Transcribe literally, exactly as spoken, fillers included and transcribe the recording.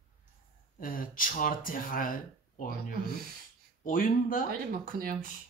E, Charterel oynuyoruz. Oyunda Öyle mi okunuyormuş?